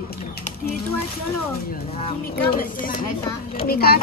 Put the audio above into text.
Di itu aja loh. Mika, Mbak Jess. Mika.